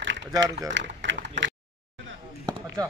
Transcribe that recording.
जा रहे, जा रहे। अच्छा।